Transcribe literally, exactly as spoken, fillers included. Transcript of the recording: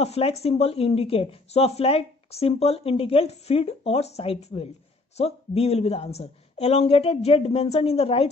A flag symbol indicate. So a flag symbol indicate feed or side weld. So B will be the answer. Elongated Z mentioned in the right.